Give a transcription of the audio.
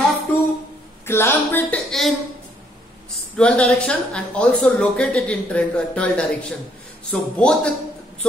Have to clamp it in 12 direction and also locate it in 12 direction. So